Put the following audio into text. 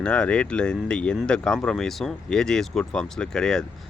ரேட்டில் எந்த காம்ப்ரமைஸும் AJS code ஃபார்ம்ஸில் கிடையாது.